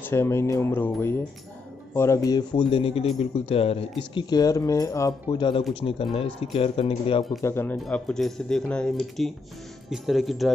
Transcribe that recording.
6 महीने उम्र हो गई है और अब ये फूल देने के लिए बिल्कुल तैयार है। इसकी केयर में आपको ज़्यादा कुछ नहीं करना है। इसकी केयर करने के लिए आपको क्या करना है, आपको जैसे देखना है मिट्टी इस तरह की ड्राई।